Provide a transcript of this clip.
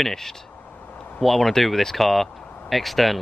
Finished what I want to do with this car externally.